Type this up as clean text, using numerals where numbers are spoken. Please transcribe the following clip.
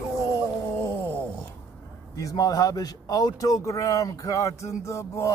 Oh, diesmal habe ich Autogrammkarten dabei.